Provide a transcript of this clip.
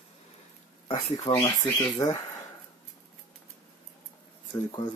נמאס לי כבר מהסט הזה. יוצא לי כל הזמן.